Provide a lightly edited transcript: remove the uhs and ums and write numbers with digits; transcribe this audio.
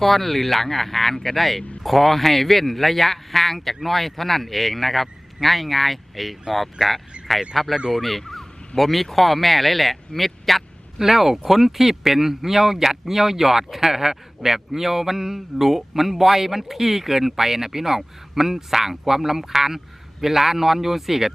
ก่อนหรือหลังอาหารก็ได้ ขอให้เว้นระยะห่างจากน้อยเท่านั้นเองนะครับ ง่ายๆไอ้หอบกะไข้ทับฤดูนี่บ่มีข้อแม้เลยแหละ มิดจัด แล้วคนที่เป็นเยี่ยวหยัดเยี่ยวหยอด แบบเยี่ยวมันดุมันบ่อยมันที่เกินไปนะพี่น้อง มันสร้างความรำคาญ เวลานอนอยู่สิก็